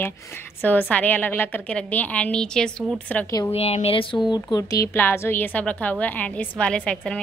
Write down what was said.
सो सारे अलग अलग करके रख दिए। एंड नीचे सूट्स रखे हुए हैं, मेरे सूट, कुर्ती, प्लाजो ये सब रखा हुआ है। एंड इस वाले सेक्शन में।